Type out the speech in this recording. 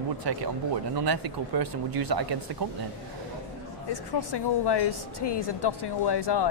Would take it on board. An unethical person would use that against the company. It's crossing all those T's and dotting all those